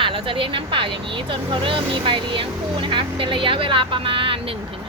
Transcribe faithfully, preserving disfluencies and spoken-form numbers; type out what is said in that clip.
เราจะเลี้ยงน้ำเปล่าอย่างนี้จนเขาเริ่มมีใบเลี้ยงคู่นะคะ เป็นระยะเวลาประมาณ หนึ่งถึง